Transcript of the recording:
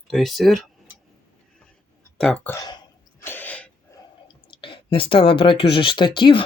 Той сир. Так. Не стала брати уже штатив.